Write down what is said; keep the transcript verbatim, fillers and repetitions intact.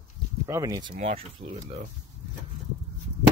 Probably need some washer fluid though.